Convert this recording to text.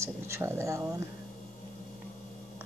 See, try that one.